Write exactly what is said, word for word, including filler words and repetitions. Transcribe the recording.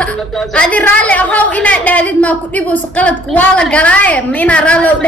Adi raalli ahow inaad dhahdid maa ku dhibeyso? Qaladku waa la galaaye, ma inaa raalli.